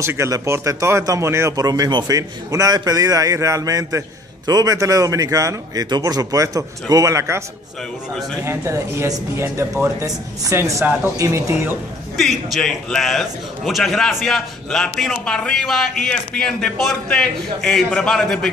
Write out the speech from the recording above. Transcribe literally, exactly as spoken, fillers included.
Música, el deporte, todos estamos unidos por un mismo fin. Una despedida ahí realmente. Tú, métele dominicano, y tú, por supuesto, Cuba en la casa. Seguro que sí. Mi gente de E S P N Deportes, Sensato y mi tío D J Laz. Muchas gracias. Latino para arriba, E S P N Deporte. Y prepárate.